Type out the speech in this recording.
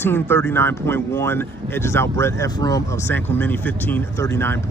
15:39.1 edges out Brett Ephraim of San Clemente, 15:39.